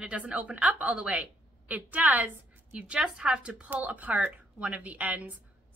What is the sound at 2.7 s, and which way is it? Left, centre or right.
A woman's voice, centre.